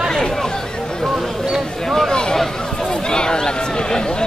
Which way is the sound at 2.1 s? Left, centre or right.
Left.